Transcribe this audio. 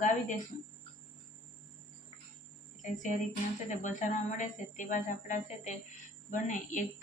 લગાવી દેશું. એટલે જે રીતના છે તે બજારમાં મળે છે તેવા જ આપણા છે તે બને. એક.